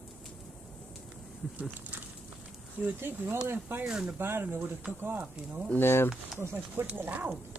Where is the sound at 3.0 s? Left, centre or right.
Right.